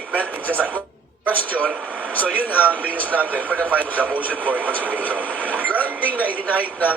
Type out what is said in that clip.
It's just a question. So yun ang base natin for the final the motion for reconsideration. Granting na i-deny ng